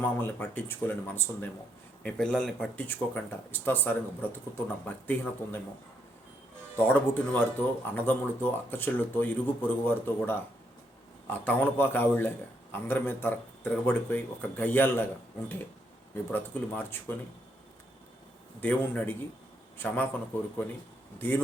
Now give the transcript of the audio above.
మామల్ని పట్టించుకోలేని మనసు ఉందేమో, మీ పిల్లల్ని పట్టించుకోకుండా ఇష్టానుసారంగా బ్రతుకుతున్న భక్తిహీనత ఉందేమో, తోడబుట్టిన వారితో, అన్నదమ్ములతో, అక్కచెల్లుతో, ఇరుగు పొరుగు వారితో కూడా ఆ తమలపాకు ఆవిడలాగా అందరి మీద తిరగబడిపోయి ఒక గయ్యాల్లాగా ఉంటే మీ బ్రతుకులు మార్చుకొని దేవుణ్ణి అడిగి క్షమాపణ కోరుకొని దీను.